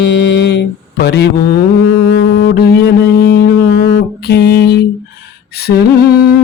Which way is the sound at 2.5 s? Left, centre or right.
Left.